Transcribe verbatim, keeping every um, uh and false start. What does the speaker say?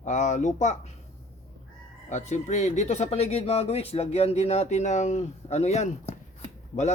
ah, lupa. At siyempre dito sa paligid mga gawiks, lagyan din natin ng ano yan, balat.